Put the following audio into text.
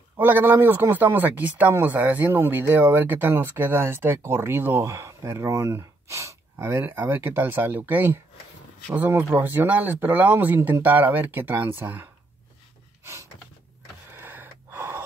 Hola, ¿qué tal, amigos? ¿Cómo estamos? Aquí estamos haciendo un video, a ver qué tal nos queda este corrido, perrón. A ver qué tal sale, ¿ok? No somos profesionales, pero la vamos a intentar, a ver qué tranza.